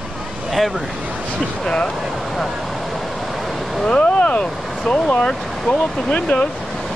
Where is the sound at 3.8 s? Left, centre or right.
Left.